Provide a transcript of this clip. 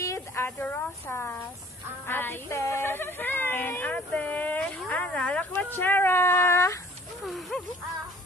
Ate Rosas, Ate Tet, and Ate Ana Lakwachera.